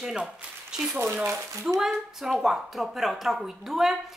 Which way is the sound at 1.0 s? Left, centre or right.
Right.